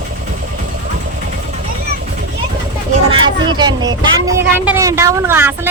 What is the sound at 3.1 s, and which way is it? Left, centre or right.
Vehicle, centre.